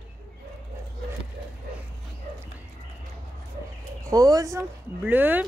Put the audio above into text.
Rose, bleu.